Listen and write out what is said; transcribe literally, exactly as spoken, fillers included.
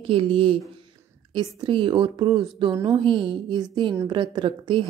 के लिए स्त्री और पुरुष दोनों ही इस दिन व्रत रखते हैं।